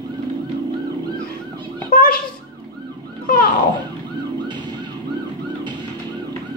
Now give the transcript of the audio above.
Wow.